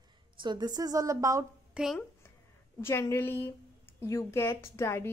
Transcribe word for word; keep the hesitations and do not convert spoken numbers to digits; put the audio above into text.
So this is all about thing. Generally you get diarrhea.